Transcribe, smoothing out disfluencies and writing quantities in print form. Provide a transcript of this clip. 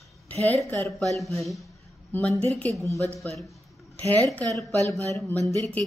ठहर कर पल भर मंदिर के गुंबद पर, ठहर कर पल भर मंदिर के।